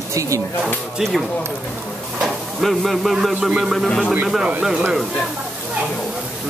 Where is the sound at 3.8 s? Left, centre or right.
Centre.